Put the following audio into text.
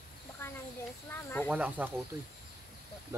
Baka nandun si Mama. Oh, wala ang sako ito eh.